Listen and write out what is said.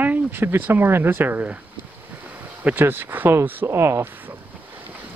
Should be somewhere in this area, which is closed off.